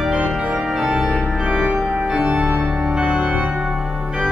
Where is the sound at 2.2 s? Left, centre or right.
Right.